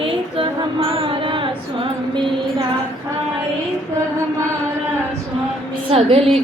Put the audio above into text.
एक हमारा स्वामी, राखा एक हमारा स्वामी। सगल।